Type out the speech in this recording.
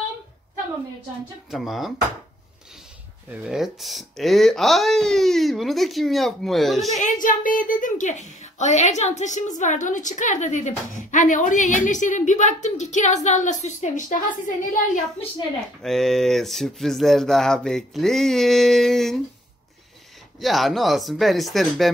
Tamam Ercan'cığım. Tamam. Evet. Ay, bunu da kim yapmış? Bunu da Ercan Bey'e dedim ki, "Ay Ercan, taşımız vardı, onu çıkar da" dedim. Hani oraya yerleştirelim. Bir baktım ki kirazlarla süslemiş. Daha size neler yapmış neler. Sürprizler daha bekleyin. Ya ne olsun, ben isterim. Ben.